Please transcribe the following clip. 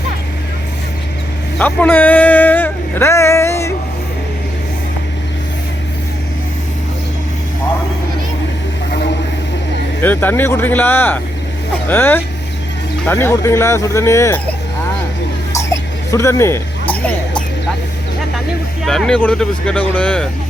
அப்பனு டேய், இது தண்ணி கொடுத்தீங்களா? ஆ? தண்ணி கொடுத்தீங்களா? சுடு தண்ணி, சுடு தண்ணி, தண்ணி கொடுத்துட்டு பிஸ்கெட்டை கொடு.